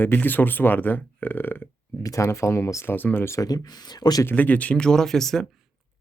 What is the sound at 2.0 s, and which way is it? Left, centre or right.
Speech, left.